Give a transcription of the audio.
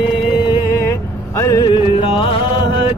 अल्लाह।